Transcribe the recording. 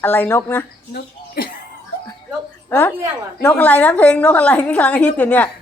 อะไรนกนะ นก นก เอ๊ะ เอี้ยงอ่ะ นกอะไรนะเพลงนกอะไรที่กำลังฮิตอยู่เนี่ย